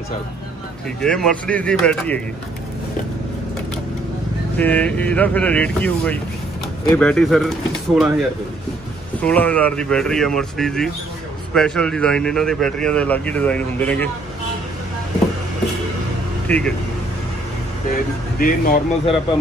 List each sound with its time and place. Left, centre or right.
1.0 s speech: centre
4.6 s speech: centre
16.4 s speech: centre
18.4 s speech: left